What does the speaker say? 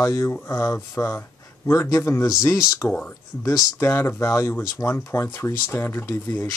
Value of, we're given the z-score. This data value is 1.3 standard deviation.